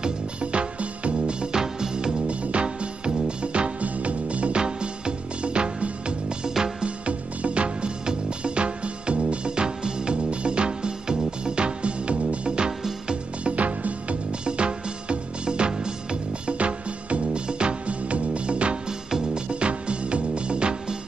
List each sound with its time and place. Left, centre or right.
0.0 s music: right
2.2 s music: right
18.9 s music: centre
19.5 s music: right